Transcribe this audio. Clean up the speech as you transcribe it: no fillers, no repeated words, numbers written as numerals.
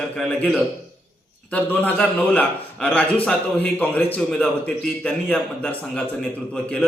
करायला गेलं तर 2009ला राजीव सातव हे काँग्रेसचे उमेदवार होते, त्यांनी या मतदारसंघाचं नेतृत्व केलं.